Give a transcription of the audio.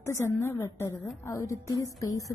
ചെന്ന് വെട്ടരുത്, ആ ഒരിത്തിരി സ്പേസ്.